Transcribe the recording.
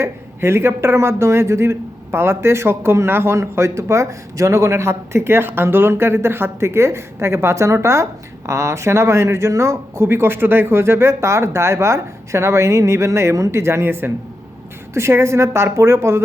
হেলিকপ্টারের মাধ্যমে যদি পালাতে সক্ষম না হন, হয়তোবা জনগণের হাত থেকে, আন্দোলনকারীদের হাত থেকে তাকে বাঁচানোটা সেনাবাহিনীর জন্য খুবই কষ্টদায়ক হয়ে যাবে, তার দায়ভার সেনাবাহিনী নেবেন না, এমনটি জানিয়েছেন। তো শেখ হাসিনা তারপরেও পদত্যাগ।